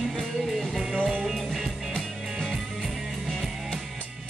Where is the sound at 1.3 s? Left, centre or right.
Centre.